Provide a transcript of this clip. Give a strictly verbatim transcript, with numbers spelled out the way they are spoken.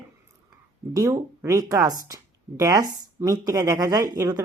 ডিউরিকাস্ট dash মৃত্তিকায় দেখা যায়। এর উত্তর।